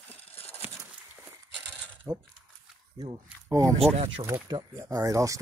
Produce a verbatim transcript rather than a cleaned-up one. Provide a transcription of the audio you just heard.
Oh, your Oh, I'm hooked. hemostats are hooked up yet. All right, I'll stay.